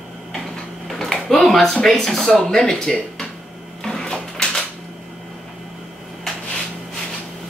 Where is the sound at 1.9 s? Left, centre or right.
Centre.